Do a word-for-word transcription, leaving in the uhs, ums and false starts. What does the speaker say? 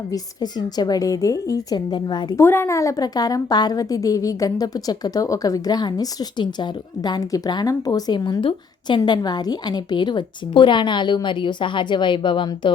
విశ్వసించబడేదే ఈ చందన్వారి. పురాణాల ప్రకారం పార్వతీదేవి గంధపు చెక్కతో ఒక విగ్రహాన్ని సృష్టించారు. దానికి ప్రాణం పోసే ముందు చందన్వారి అనే పేరు వచ్చింది. పురాణాలు మరియు సహజ వైభవంతో.